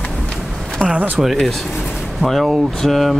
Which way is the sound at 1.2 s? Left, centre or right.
Centre.